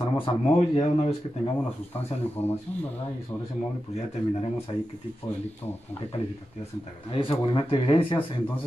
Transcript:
Pasaremos al móvil ya una vez que tengamos la sustancia de la información, ¿verdad? Y sobre ese móvil pues ya determinaremos ahí qué tipo de delito, con qué calificativa se entrega. Hay aseguramiento de evidencias, entonces.